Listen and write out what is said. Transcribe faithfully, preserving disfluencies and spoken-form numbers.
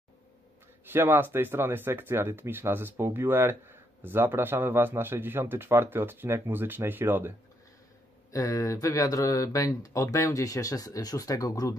Siema, z tej strony sekcja rytmiczna zespołu Beware. Zapraszamy Was na sześćdziesiąty czwarty odcinek Muzycznej Środy. Wywiad odbędzie się szóstego grudnia.